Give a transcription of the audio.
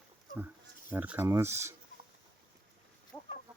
Yarkamız.